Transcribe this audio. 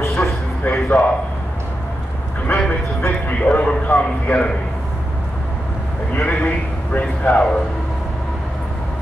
Persistence pays off. Commitment to victory overcomes the enemy. And unity brings power.